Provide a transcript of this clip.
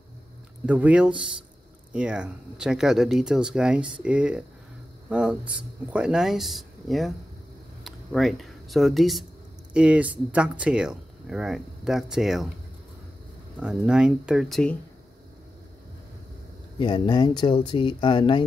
The wheels, yeah, check out the details, guys. Well, it's quite nice. Yeah, right. So this is ducktail. All right, ducktail, 930. Yeah, 930.